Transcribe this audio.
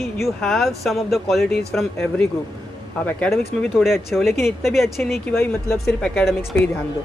You have some of the qualities from every group. आप academics में भी थोड़े अच्छे हो, लेकिन इतने भी अच्छे नहीं कि भाई मतलब सिर्फ एकेडमिक्स पे ही ध्यान दो।